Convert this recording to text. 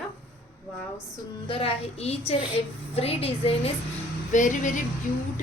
Wow, सुंदर आहे. Each and every design is very very beautiful.